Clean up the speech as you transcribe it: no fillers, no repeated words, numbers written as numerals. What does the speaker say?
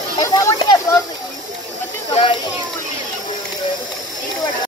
It's not working as well as it used to, but it's still working. Yeah, it used to be really good. It used to work.